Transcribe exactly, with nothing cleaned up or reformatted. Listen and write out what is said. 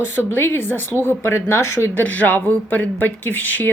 Особливі заслуги перед нашою державою, перед батьківщиною.